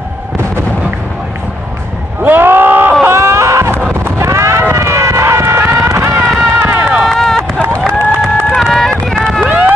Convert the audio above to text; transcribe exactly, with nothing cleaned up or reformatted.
うわ。